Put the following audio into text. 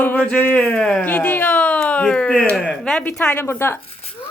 Böceği. Gidiyor. Gitti. Ve bir tane burada.